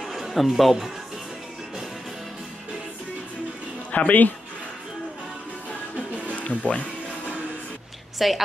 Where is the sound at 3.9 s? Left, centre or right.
Left.